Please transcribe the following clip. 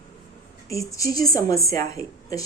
तिची जी समस्या आहे तशी.